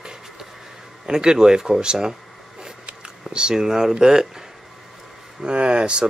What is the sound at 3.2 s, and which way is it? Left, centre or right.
Speech, centre.